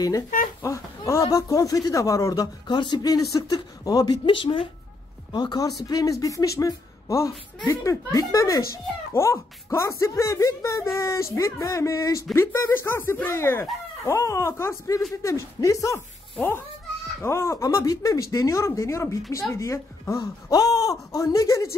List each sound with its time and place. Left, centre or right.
0.0 s speech: left
2.7 s speech: left
3.3 s speech: left
4.3 s speech: left
5.3 s speech: left
6.1 s speech: left
9.1 s speech: left
12.7 s speech: left
17.2 s speech: left
20.2 s speech: left